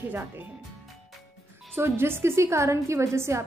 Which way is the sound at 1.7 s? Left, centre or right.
Right.